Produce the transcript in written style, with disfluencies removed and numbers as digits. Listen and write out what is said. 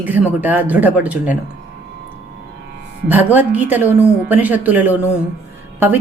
శీఘ్రమగుట దృఢపడుచుండెను. భగవద్గీతలోనూ ఉపనిషత్తులలోనూ.